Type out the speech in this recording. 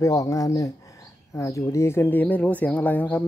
ไปออกงานเนี่ยอยู่ดีคืนดีไม่รู้เสียงอะไรนะครับ